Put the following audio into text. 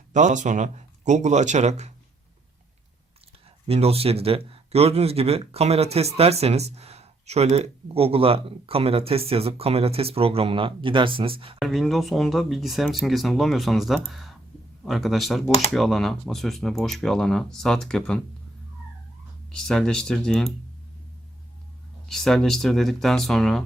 Daha sonra Google'ı açarak Windows 7'de gördüğünüz gibi kamera test derseniz şöyle Google'a kamera test yazıp kamera test programına gidersiniz. Windows 10'da bilgisayarım simgesini bulamıyorsanız da arkadaşlar boş bir alana, masa üstünde boş bir alana sağ tık yapın. Kişiselleştir deyin. Kişiselleştir dedikten sonra.